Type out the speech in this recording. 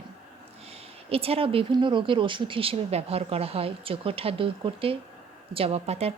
এছাড়াও বিভিন্ন রোগের ওষুধ হিসেবে ব্যবহার করা হয়। চোখোঠা দূর করতে জবা পাতার।